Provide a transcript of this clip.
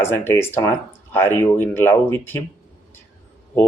అంటే ఇష్టమా? Are you in love with him?